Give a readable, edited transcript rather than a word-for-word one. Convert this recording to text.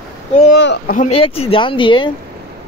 तो हम एक चीज़ ध्यान दिए।